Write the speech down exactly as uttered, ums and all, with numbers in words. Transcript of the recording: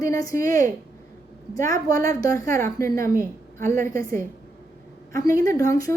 Medina ছুঁয়ে যা বলার দরকার আপনার নামে আল্লাহর কাছে, আপনি কিন্তু ধ্বংস।